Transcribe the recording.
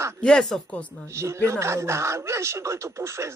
Yes, of course now. They pay She look at now well. Where is she going to put face?